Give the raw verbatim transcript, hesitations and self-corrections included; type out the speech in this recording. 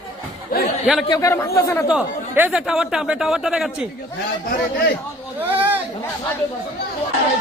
কেন কেউ কেন মারতেছে না তো? এই যে টাওয়ারটা, আমরা টাওয়ারটা দেখাচ্ছি।